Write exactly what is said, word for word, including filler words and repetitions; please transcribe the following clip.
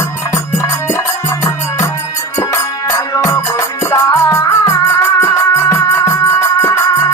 అయ్యో Govinda.